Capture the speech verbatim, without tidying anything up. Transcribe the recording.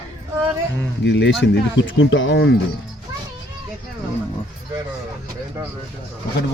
ఇది లేచింది, ఇది కుచ్చుకుంటా ఉంది. ఒకటి.